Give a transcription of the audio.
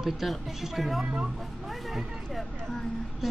Köpekler süs köpeği mi? Aynen.